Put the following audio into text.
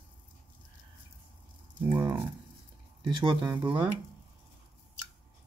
Вау. То есть вот она была.